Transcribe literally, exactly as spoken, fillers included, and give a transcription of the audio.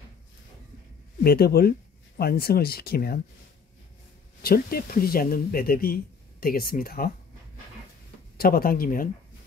매듭을 완성을 시키면 절대 풀리지 않는 매듭이 되겠습니다. 잡아당기면.